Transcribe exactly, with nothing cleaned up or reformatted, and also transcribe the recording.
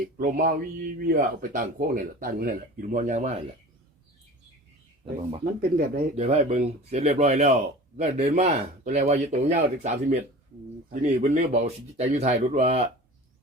ลงมาวิวิเอาไปตั้งโค้งนี่แหละตั้งอยู่นั่นแหละกินมอนยางมาเนี่ย ไปเบิ่งบ่ มันเป็นแบบใด เดี๋ยวให้เบิ่งเสร็จเรียบร้อยแล้ว ก็เดินมาตอนแรกว่าจะตรงยาวถึงสามสิบเมตร อืม ทีนี้เพิ่นเลยบอกใจอยู่ท้ายรถว่า